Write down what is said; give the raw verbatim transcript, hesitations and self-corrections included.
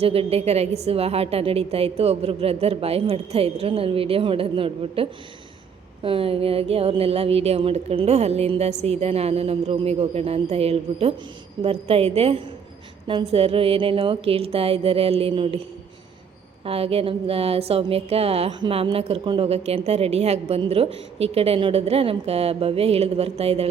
ಗಡ್ಡೆ ಕರಗಿಸುವ ಆಟ ನಡೀತಾ ಇತ್ತು. ಒಬ್ಬರು ಬ್ರದರ್ ಬಾಯ್ ಮಾಡ್ತಾಯಿದ್ರು ನಾನು ವೀಡಿಯೋ ಮಾಡೋದು ನೋಡಿಬಿಟ್ಟು. ಹಾಗಾಗಿ ಅವ್ರನ್ನೆಲ್ಲ ವೀಡಿಯೋ ಮಾಡ್ಕೊಂಡು ಅಲ್ಲಿಂದ ಸೀದಾ ನಾನು ನಮ್ಮ ರೂಮಿಗೆ ಹೋಗೋಣ ಅಂತ ಹೇಳ್ಬಿಟ್ಟು ಬರ್ತಾಯಿದ್ದೆ. ನಮ್ಮ ಸರು ಏನೇನೋ ಕೇಳ್ತಾ ಇದ್ದಾರೆ ಅಲ್ಲಿ ನೋಡಿ. ಹಾಗೆ ನಮ್ಮ ಸೌಮ್ಯಕ್ಕ ಮ್ಯಾಮ್ನ ಕರ್ಕೊಂಡು ಹೋಗೋಕ್ಕೆ ಅಂತ ರೆಡಿಯಾಗಿ ಬಂದರು. ಈ ಕಡೆ ನೋಡಿದ್ರೆ ನಮ್ಮ ಕ ಭವ್ಯ ಇಳಿದು ಬರ್ತಾ ಇದ್ದಾಳೆ.